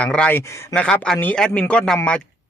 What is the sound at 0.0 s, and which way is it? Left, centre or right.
A man's voice, centre.